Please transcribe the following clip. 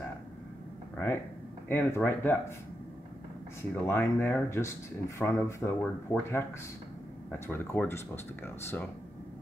That, right? And at the right depth. See the line there just in front of the word Portex? That's where the cords are supposed to go. So.